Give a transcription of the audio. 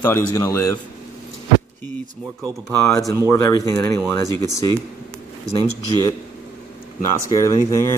Thought he was gonna live. He eats more copepods and more of everything than anyone, as you could see. His name's Jit. Not scared of anything or